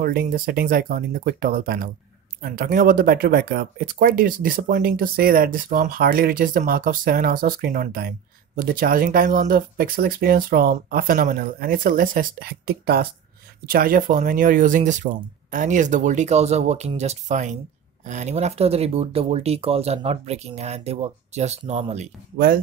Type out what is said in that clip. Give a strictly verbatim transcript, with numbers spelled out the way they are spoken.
Holding the settings icon in the quick toggle panel. And talking about the battery backup, it's quite dis- disappointing to say that this ROM hardly reaches the mark of seven hours of screen on time. But the charging times on the Pixel Experience ROM are phenomenal, and it's a less hectic task to charge your phone when you are using this ROM. And yes, the VoLTE calls are working just fine, and even after the reboot, the VoLTE calls are not breaking and they work just normally. Well,